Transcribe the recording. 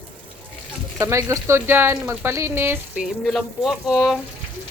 Sa may gusto dyan, magpalinis, PM nyo lang po ako.